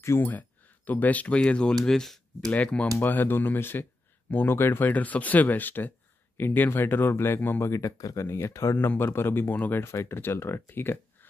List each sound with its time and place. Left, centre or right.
0.2 s speech: left; by 2.1 s centre
2.5 s speech: centre
3.0 s speech: left
7.7 s speech: left
8.3 s speech: left
8.7 s speech: left